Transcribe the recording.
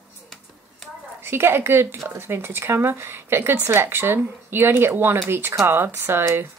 So you get a good, this vintage camera, you get a good selection. You only get one of each card, so.